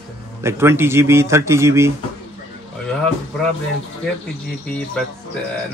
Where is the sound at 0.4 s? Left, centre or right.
Centre.